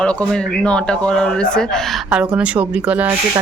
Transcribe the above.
রকমের 9টা করা রয়েছে। আর ওখানে সবরি কলা আছে।